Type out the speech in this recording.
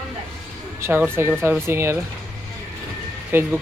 Sagar cycle সার্ভিসিংয়ের Facebook.